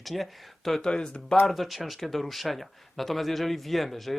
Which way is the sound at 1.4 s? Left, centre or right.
Centre.